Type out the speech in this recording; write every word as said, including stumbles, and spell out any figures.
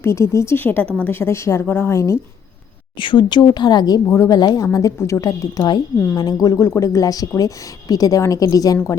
পিঠে দিয়েছি সেটা তোমাদের সাথে শেয়ার করা হয়নি। সূর্য ওঠার আগে ভোরবেলায় আমাদের পুজোটা দিতে হয়, মানে গোল গোল করে গ্লাসে করে পিঠে দেয়, অনেকে ডিজাইন করে।